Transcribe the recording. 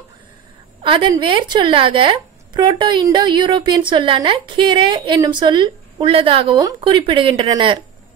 அதன் வேர் சொல்லாக proto Indo European சொல்லான கீரே என்னும் சொல் உள்ளதாகவும் குறிப்பிடுகின்றனர்.